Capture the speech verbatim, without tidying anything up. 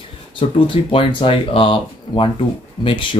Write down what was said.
So two, three points I uh, want to make sure.